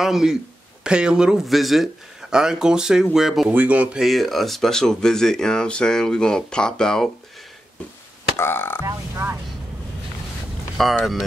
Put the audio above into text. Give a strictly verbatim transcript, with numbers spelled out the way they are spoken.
We pay a little visit. I ain't gonna say where, but we gonna pay a special visit, you know what I'm saying? We gonna pop out. Ah. All right, man.